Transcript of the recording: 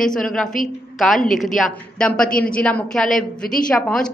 Sonography का लिख दिया। दंपति ने जिला मुख्यालय विदिशा पहुंच।